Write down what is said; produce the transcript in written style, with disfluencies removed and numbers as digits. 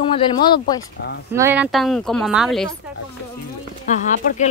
Como del modo, pues. Ah, sí. No eran tan como amables. Ajá, porque